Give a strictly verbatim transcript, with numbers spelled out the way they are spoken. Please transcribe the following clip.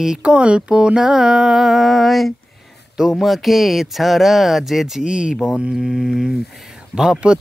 কল্পনায়, তোমাকে ছাড়া যে জীবন ভাব।